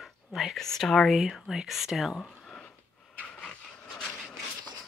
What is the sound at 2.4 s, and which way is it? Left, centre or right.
Wheeze, centre.